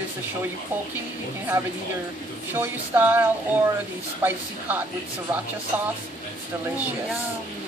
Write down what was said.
It's a shoyu poke. You can have it either shoyu style or the spicy hot with sriracha sauce. It's delicious.